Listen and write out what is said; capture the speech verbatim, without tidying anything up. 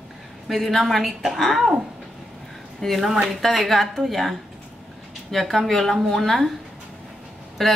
Me dio una manita. ¡Au! Me dio una manita de gato, ya. Ya cambió la mona.